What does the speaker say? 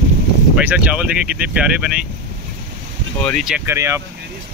भाई साहब चावल देखें कितने प्यारे बने, और ये चेक करें आप।